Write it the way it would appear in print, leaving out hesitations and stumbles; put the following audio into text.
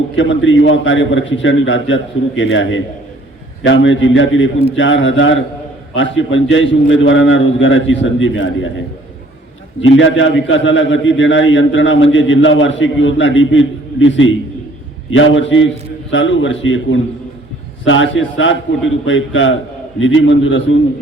मुख्यमंत्री युवा कार्य प्रशिक्षण राज्यात सुरू केले आहे. त्यामुळे जिल्ह्यातील एकूण 4585 उमेदवारांना रोजगाराची संधी मिळाली आहे. जिल्ह्याच्या विकासाला गती देणारी यंत्रणा म्हणजे जिल्हा वार्षिक योजना DPDC. यावर्षी चालू वर्षी एकूण 607 कोटी रुपये इतका निधी मंजूर असून.